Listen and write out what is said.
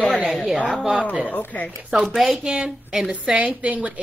Yeah, I bought this. Okay. So bacon and the same thing with